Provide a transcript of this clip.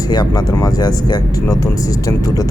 আপনাদের মাঝে আজকে একটি নতুন সিস্টেম তুলে।